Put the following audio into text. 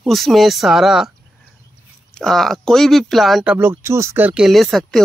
उसमें सारा कोई भी प्लांट आप लोग चूज़ करके ले सकते।